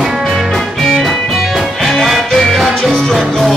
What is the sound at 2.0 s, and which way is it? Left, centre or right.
Music, centre.